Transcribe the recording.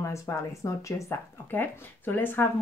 as well. It's not just that, okay? So let's have